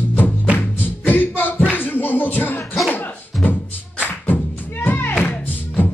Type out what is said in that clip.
People praise him one more time. Come on. Yeah.